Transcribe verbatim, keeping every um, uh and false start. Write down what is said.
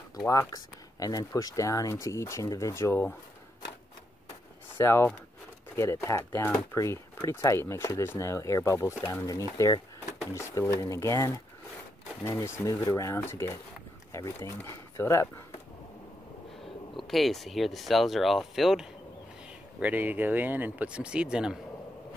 Blocks and then push down into each individual cell to get it packed down pretty pretty tight. Make sure there's no air bubbles down underneath there, and just fill it in again, and then just move it around to get everything filled up. Okay, so here the cells are all filled, ready to go in and put some seeds in them.